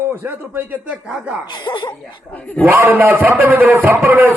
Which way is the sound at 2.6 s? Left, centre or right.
Right.